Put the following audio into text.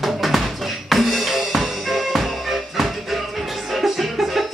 (no speech)